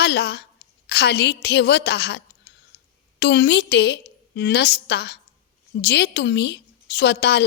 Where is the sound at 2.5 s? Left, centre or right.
Left.